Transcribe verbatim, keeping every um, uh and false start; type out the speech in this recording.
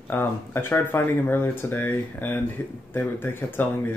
Um, I tried finding him earlier today, and he, they, they kept telling me